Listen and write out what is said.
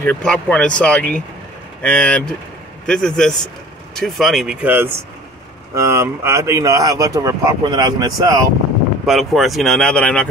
Your popcorn is soggy, and this is just too funny because I have leftover popcorn that I was going to sell, but of course, now that I'm not